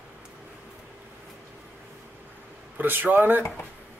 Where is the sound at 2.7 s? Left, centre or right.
Right.